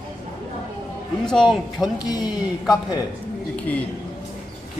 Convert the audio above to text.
음성 변기 카페 이렇게.